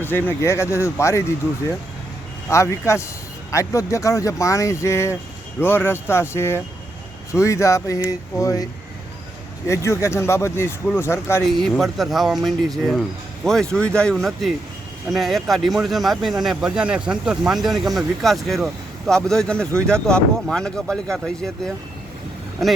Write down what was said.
છે, એમને ગેરકાયદેસર પાડી દીધું છે. આ વિકાસ આટલો જ દેખાડો છે. પાણી છે, રોડ રસ્તા છે, સુવિધા, પછી કોઈ એજ્યુકેશન બાબતની સ્કૂલો સરકારી એ પડતર થવા માંડી છે. કોઈ સુવિધા એવું નથી. અને એક આ ડિમોલિશન આપીને અને પ્રજાને એક સંતોષ માની દેવાની કે અમે વિકાસ કર્યો, તો આ બધો તમે સુવિધા તો આપો. મહાનગરપાલિકા થઈ છે તે અને.